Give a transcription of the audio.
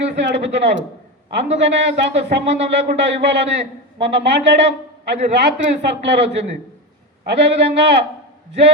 నడుపుతున్నారు. అందుకనే దాంతో సంబంధం లేకుండా ఇవ్వాలని మొన్న మాట్లాడాం. అది రాత్రి సర్కులర్ వచ్చింది. అదేవిధంగా.